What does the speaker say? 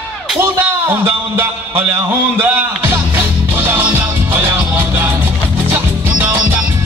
Onda! Onda, onda, olha a onda. Onda, onda, olha a onda. Onda, onda.